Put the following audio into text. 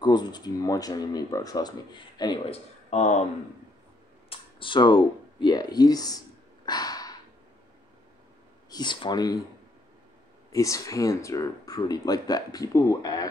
Girls would just be munching on your meat, bro. Trust me. Anyways, so yeah, he's funny. His fans are pretty, like, that people who